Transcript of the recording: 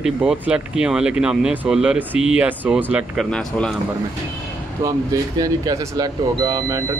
बहुत सेलेक्ट किए हुए हैं, लेकिन हमने solar CSO select करना है 16 नंबर में। तो हम देखते हैं जी कैसे सेलेक्ट होगा। मैं एंटर।